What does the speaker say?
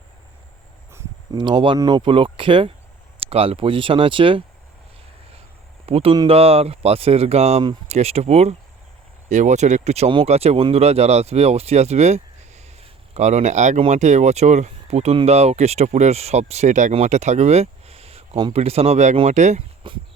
নবান্ন উপলক্ষে কাল পজিশান আছে পুতুন্দার পাশের গ্রাম কেষ্টপুর। এবছর একটু চমক আছে বন্ধুরা, যারা আসবে অবশ্যই আসবে, কারণ এক মাঠে এবছর পুতুন্দা ও কেষ্টপুরের সব সেট এক মাঠে থাকবে, কম্পিটিশান হবে এক মাঠে।